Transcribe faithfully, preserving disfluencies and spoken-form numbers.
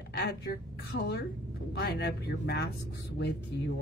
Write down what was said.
Add your color, line up your masks with your